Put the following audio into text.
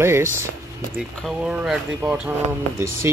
Place the cover at the bottom, the